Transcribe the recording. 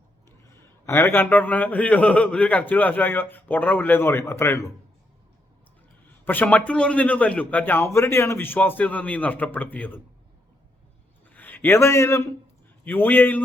അങ്ങനെ കണ്ടോടനെ അയ്യോ ഒരു കരച്ചിൽ ഭാഷ പൊട്ടറില്ലെന്ന് പറയും, അത്രയേ ഉള്ളൂ. പക്ഷെ മറ്റുള്ളവർ നിന്നെ തല്ലും, കാരണം അവരുടെയാണ് വിശ്വാസ്യത നീ നഷ്ടപ്പെടുത്തിയത്. ഏതായാലും UAE.